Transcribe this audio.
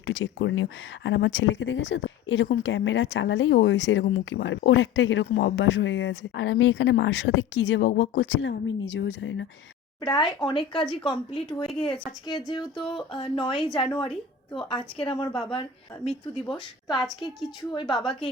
একটু চেক করে নিও। আর আমার ছেলেকে দেখেছো তো, এরকম ক্যামেরা চালালেই ও এসে এরকম উঁকি মারবে, ওর একটা এরকম অভ্যাস হয়ে গেছে। আর আমি এখানে মার সাথে কী যে বকবক করছিলাম আমি নিজেও জানি না। প্রায় অনেক কাজই কমপ্লিট হয়ে গিয়েছে। আজকে যেহেতু 9 জানুয়ারি, তো আজকের আমার বাবার মৃত্যু দিবস, তো আজকে কিছু ওই বাবাকে।